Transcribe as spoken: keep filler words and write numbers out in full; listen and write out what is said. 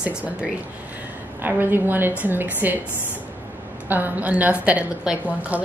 six one three. I really wanted to mix it um, enough that it looked like one color.